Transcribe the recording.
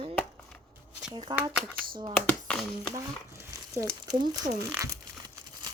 제가 접수하겠습니다. 이제 본품.